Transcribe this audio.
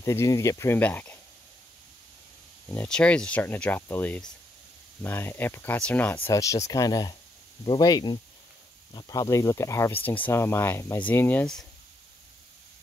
They do need to get pruned back. And the cherries are starting to drop the leaves. My apricots are not, so it's just kind of, we're waiting. I'll probably look at harvesting some of my zinnias.